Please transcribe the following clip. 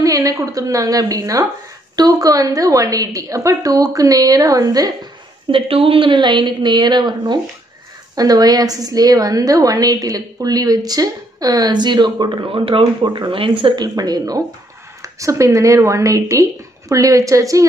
என்ன கொடுத்துருந்தாங்க அப்படின்னா 2க்கு வந்து 180. அப்போ 2க்கு நேராக வந்து இந்த 2ங்கிற லைனுக்கு நேராக வரணும். அந்த ஒய் ஆக்சிஸ்லேயே வந்து 180ல் புள்ளி வச்சு 0 போட்டுடணும், ரவுண்ட் போட்டுடணும், என்சர்க்கிள் பண்ணிடணும். ஸோ இப்போ இந்த நேர் 180 புள்ளி வச்சாச்சு.